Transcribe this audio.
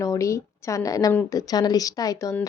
ನೋಡಿ. ನಮ್ಮದು ಚಾನಲ್ ಇಷ್ಟ ಆಯಿತು ಅಂದರೆ.